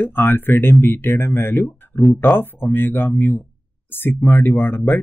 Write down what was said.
ആൽഫയുടെയും ബീറ്റയുടെയും value root of omega mu sigma divided by